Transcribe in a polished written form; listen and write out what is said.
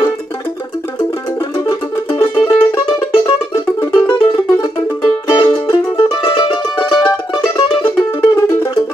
(no speech)